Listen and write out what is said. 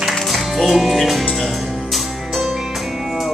Folk in time.